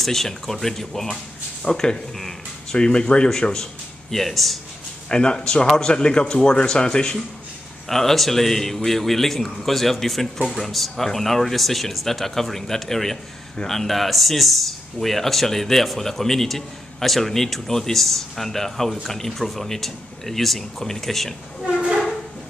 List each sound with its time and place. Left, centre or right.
0.0 s speech: centre
2.7 s a man's voice: left
4.1 s a man's voice: centre
5.1 s a man's voice: left
7.9 s a man's voice: centre
21.6 s train: right